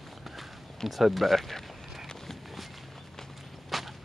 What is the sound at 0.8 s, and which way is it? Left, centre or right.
Speech, centre.